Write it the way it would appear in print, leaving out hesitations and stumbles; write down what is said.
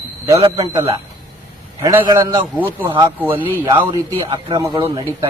Development ಅಲ್ಲ, ಹೆಣಗಳನ್ನ ಹೂತು ಹಾಕುವಲ್ಲಿ ಯಾವ ರೀತಿ ಅಕ್ರಮಗಳು ನಡೀತಾ.